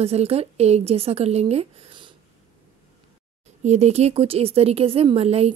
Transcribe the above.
Muscle कर एक जैसा कर लेंगे। ये देखिए कुछ इस तरीके से मलाई।